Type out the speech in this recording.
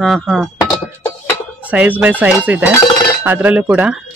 ಹಾಂ, size by size ಇದೆ ಅದರಲ್ಲೂ ಕೂಡ.